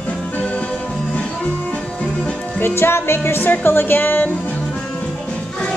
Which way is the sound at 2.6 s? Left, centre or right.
Left.